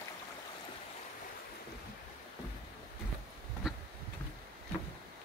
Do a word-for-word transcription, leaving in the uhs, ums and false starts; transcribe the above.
(no speech)